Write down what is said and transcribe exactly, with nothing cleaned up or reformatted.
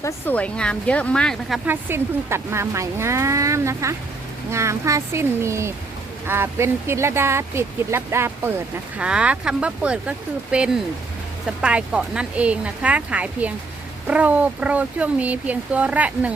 ก็สวยงามเยอะมากนะคะ ผ้าสิ้นเพิ่งตัดมาใหม่งามนะคะ งามผ้าสิ้นมีอ่าเป็นจิตรลดาปิดจิตรลดาเปิดนะคะคำว่าเปิดก็คือเป็นสปายเกาะนั่นเองนะคะ ขายเพียงโปรโปรช่วงนี้เพียงตัวละ